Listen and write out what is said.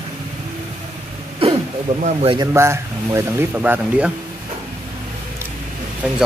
Cấu bấm 10 x 3, 10 thằng lít và 3 thằng đĩa. Phanh gió.